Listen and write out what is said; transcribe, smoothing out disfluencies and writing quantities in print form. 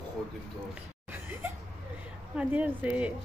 Adi ase.